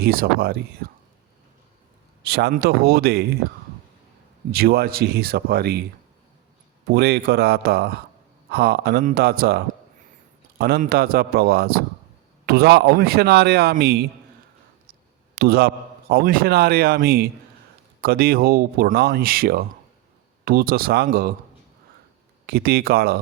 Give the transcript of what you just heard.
ही safari. शांत होऊ दे जीवाची ही सफारी. पुरे कर आता हा अनंताचा अनंताचा प्रवास. तुझा अंश नारे आम्ही, तुझा अंश नारे आम्ही, कधी होऊ पूर्णांश? तूच सांग किती काळ.